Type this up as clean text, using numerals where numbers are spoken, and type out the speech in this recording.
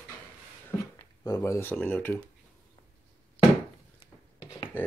Want to buy this, let me know too.